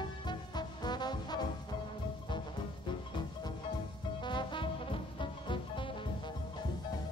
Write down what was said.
(no speech)